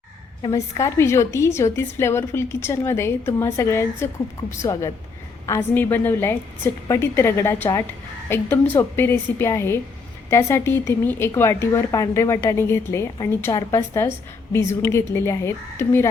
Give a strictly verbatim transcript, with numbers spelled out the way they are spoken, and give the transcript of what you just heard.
नमस्कार, मी ज्योती, ज्योतीज फ्लेवरफुल किचनमध्ये तुम्हा सगळ्यांचं खूप खूप स्वागत. आज मी बनवलं आहे चटपटीत रगडा चाट. एकदम सोपी रेसिपी आहे. त्यासाठी इथे मी एक वाटीवर पांढरे वाटाणे घेतले आणि चार पाच तास भिजवून घेतलेले आहेत. तुम्ही.